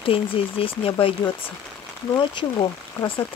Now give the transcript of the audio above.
Гортензии здесь не обойдется. Ну а чего? Красоты.